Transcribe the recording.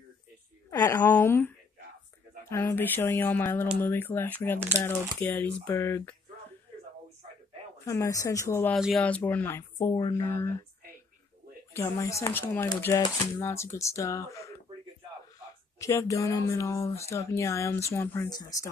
At home. I'm going to be showing you all my little movie collection. We got the Battle of Gettysburg. Got my Essential of Ozzy Osbourne, my Foreigner. Got my Essential of Michael Jackson, lots of good stuff. Jeff Dunham and all the stuff. And yeah, I own the Swan Princess.